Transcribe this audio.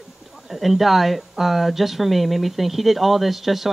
And die just for me made me think he did all this just so